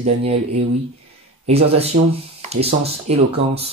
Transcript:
Daniel Haüy. Exhortation, essence, éloquence.